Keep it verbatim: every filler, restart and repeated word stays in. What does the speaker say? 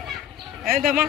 এই।